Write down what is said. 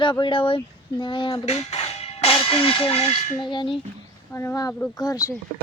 પડ્યા હોય ને અહીંયા આપણી પાર્કિંગ છે મસ્ત મજાની અને વાં આપણું ઘર છે.